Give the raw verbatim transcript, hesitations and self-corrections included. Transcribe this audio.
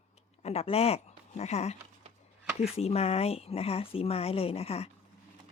อันดับแรกนะคะ คือสีไม้นะคะ สีไม้เลยนะคะ